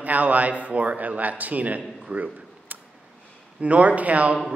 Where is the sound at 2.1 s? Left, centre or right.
Right.